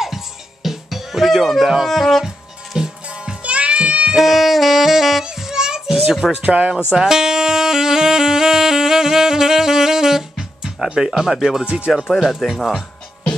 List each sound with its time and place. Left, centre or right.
0.0 s music: centre
1.9 s speech: centre
2.2 s music: centre
3.1 s music: centre
4.2 s saxophone: centre
5.2 s music: centre
6.4 s speech: right
6.9 s music: centre
11.1 s speech: centre